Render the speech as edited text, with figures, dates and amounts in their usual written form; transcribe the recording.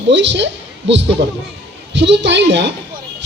বই সে বুঝতে পারবে। শুধু তাই না।